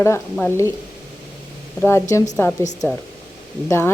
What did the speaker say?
మళ్ళీ రాజ్యం స్థాపిస్తారు.